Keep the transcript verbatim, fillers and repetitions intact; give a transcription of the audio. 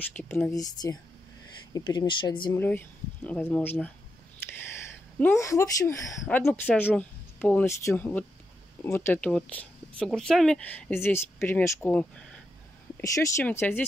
Понавести и перемешать с землей, возможно. Ну, в общем, одну посажу полностью, вот, вот эту вот с огурцами. Здесь перемешку еще с чем-нибудь, а здесь